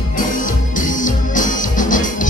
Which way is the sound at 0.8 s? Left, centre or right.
Left.